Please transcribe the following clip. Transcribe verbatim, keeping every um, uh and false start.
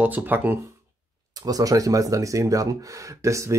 zu packen, was wahrscheinlich die meisten da nicht sehen werden. Deswegen.